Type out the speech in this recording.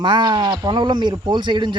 మా పొలంలో మీరు పోల్స్ వేయడం.